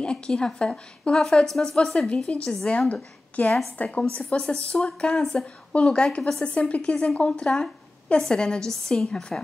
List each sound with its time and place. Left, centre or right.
0.0 s a woman's voice: centre